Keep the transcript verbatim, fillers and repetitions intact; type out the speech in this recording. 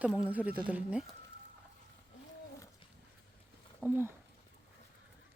또 먹는 소리도 들리네. 어머.